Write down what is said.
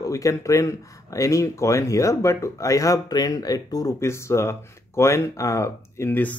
We can train any coin here, but I have trained a 2 rupees coin in this.